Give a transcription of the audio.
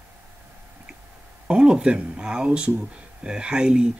All of them are also highly